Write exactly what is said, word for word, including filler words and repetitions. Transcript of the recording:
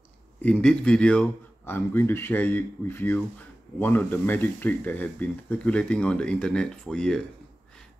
In this video, I'm going to share with you one of the magic tricks that has been circulating on the internet for years.